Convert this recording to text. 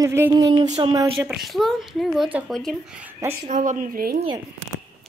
Обновление не самое уже прошло. Ну и вот, заходим в наше новое обновление.